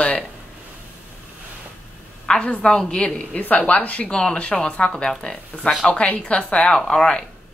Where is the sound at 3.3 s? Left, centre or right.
Left.